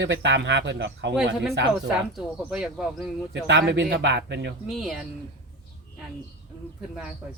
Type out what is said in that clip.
ไปตามหาเพิ่นดอกเขา เว้ย งวดนี้ ถ้ามันเข้า สามตัว สามตัวเขาบ่อยากบอกเรื่องงู จะตามไปบิณฑบาตเพิ่นอยู่ มีอันเพิ่นว่าข่อย